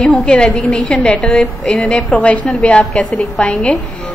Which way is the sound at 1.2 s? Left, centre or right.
Centre.